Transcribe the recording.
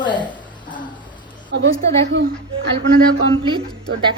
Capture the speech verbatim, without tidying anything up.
অবস্থা দেখো, আলপনা দেওয়া কমপ্লিট। তো দেখা।